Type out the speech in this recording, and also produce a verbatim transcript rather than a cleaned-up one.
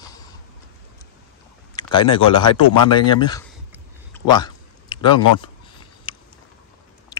Cái này gọi là hai trộm ăn đây anh em nhé. Wow, rất là ngon.